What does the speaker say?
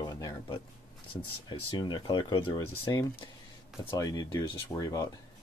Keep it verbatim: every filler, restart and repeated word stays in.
Go in there, but since I assume their color codes are always the same, that's all you need to do is just worry about.